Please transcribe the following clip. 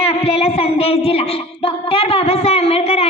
आपल्याला संदेश दिला. डॉक्टर बाबासाहेब आंबेडकर.